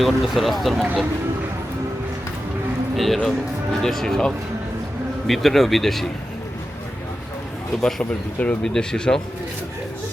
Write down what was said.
করতেছে রাস্তার মধ্যে। এই যে বিদেশি সব, ভিতরেও বিদেশি, সুপার শপের ভিতরেও বিদেশি সব।